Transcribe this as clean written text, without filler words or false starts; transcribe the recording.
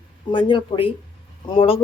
മഞ്ഞൾപ്പൊടി, മുളക്.